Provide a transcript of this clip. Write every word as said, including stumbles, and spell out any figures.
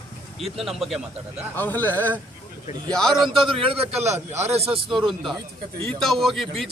ಈತನ ನಮ್ಮ ಬಗ್ಗೆ ಮಾತಾಡೋದ? ಆಮೇಲೆ ಯಾರು ಅಂತಾದ್ರೂ ಹೇಳ್ಬೇಕಲ್ಲ R S S ನವರು ಅಂತ. ಈತ ಹೋಗಿ.